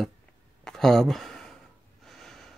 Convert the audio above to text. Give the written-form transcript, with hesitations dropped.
hub.